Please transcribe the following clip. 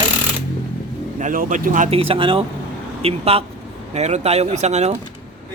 Nalobat yung ating isang ano, impact. Meron tayong isang ano,